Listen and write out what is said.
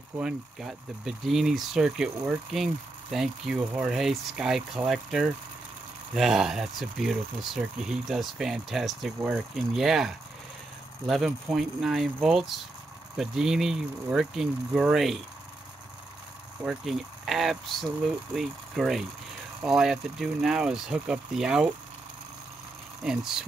One got the Bedini circuit working. Thank you, Jorge, Sky Collector. Yeah, that's a beautiful circuit. He does fantastic work. And yeah, 11.9 volts, Bedini working great. Working absolutely great. All I have to do now is hook up the out and